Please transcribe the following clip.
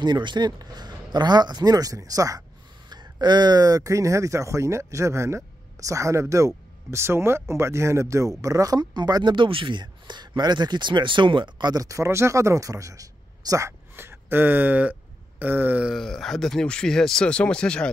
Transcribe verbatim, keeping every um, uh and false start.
اثنين وعشرين راها اثنين وعشرين صح. آه كاين هذه تاع خوينا جابها لنا صح. نبداو بالسومه ومن بعدها نبداو بالرقم ومن بعد نبداو باش فيها. معناتها كي تسمع السومه قادر تفرجها قادر ما تفرجهاش صح. آه آه حدثني وش فيها سومتها شحال.